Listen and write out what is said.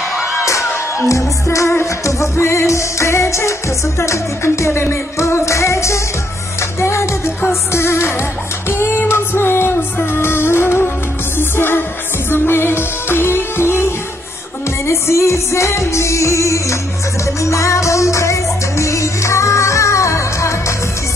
Няма страх, това в мен вече, красотата ти към тебе ме повлече. Да те докосна, имам смелостта. Този свят си за мен ти от мене си вземи, за да минавам през стени.